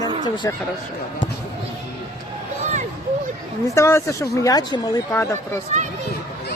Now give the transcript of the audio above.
Це вже хорошо. Мені здавалося, що в м'ячі малий падав просто.